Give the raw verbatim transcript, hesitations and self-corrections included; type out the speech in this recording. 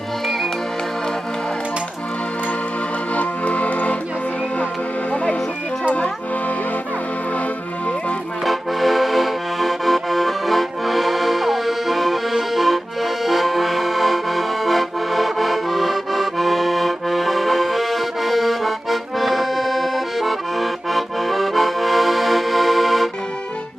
Ona już upieczona?